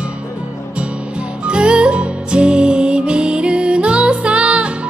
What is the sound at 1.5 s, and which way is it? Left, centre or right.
Music, right.